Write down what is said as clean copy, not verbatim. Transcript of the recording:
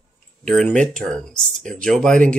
During midterms, if Joe Biden